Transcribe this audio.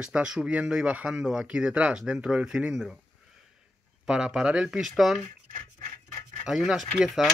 Está subiendo y bajando aquí detrás, dentro del cilindro. Para parar el pistón hay unas piezas.